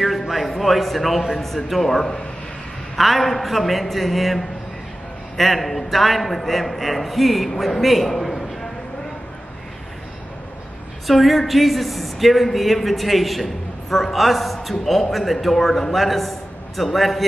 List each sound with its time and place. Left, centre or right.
0.0 s a man's voice: centre
11.1 s a man's voice: centre